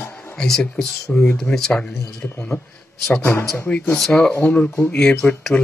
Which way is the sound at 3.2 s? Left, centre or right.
Left.